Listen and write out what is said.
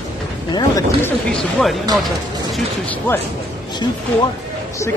And then with a decent piece of wood, even though it's a 2-2 split, 2-4, 6.